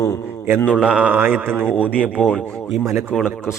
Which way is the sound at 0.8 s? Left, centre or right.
Centre.